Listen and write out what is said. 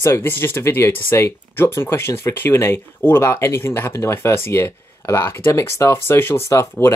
So this is just a video to say, drop some questions for a Q&A all about anything that happened in my first year, about academic stuff, social stuff, whatever.